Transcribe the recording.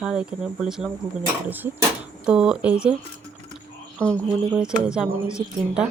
আর এখানে বলেছিলাম ঘুগনি করেছি। তো এই যে ঘুগনি করেছে, এই যে আমি নিয়েছি তিনটা।